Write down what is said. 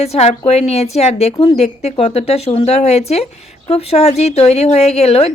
Serve করে নিয়েছি। আর দেখুন দেখতে কতটা সুন্দর হয়েছে। খুব সহজেই তৈরি হয়ে গেল।